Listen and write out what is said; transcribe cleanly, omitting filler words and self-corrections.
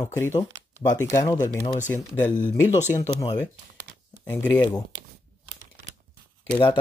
Manuscrito Vaticano del 1209 en griego, que data.